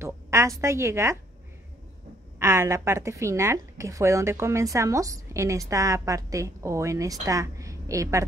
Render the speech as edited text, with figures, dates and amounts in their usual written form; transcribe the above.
Hasta llegar a la parte final, que fue donde comenzamos, en esta parte o en esta parte.